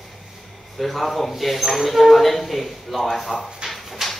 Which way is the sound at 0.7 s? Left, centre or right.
Centre.